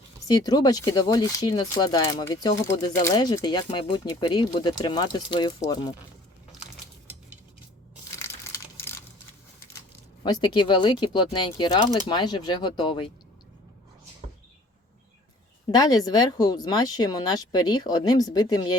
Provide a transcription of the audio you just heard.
Всі трубочки доволі щільно складаємо, від цього буде залежати, як майбутній пиріг буде тримати свою форму. Ось такий великий плотненький равлик майже вже готовий. Далі зверху змащуємо наш пиріг одним збитим яйцем.